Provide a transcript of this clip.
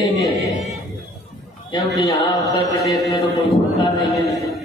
है, क्योंकि यहाँ उत्तर प्रदेश में तो कोई सुनता नहीं है।